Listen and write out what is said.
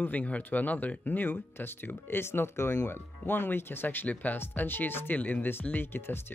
Moving her to another new test tube is not going well. 1 week has actually passed and she is still in this leaky test tube.